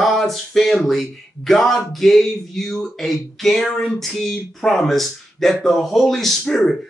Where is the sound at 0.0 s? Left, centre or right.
Centre.